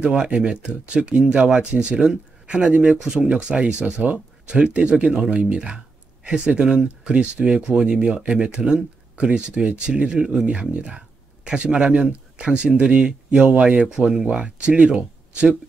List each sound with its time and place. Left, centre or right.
0.0 s speech: right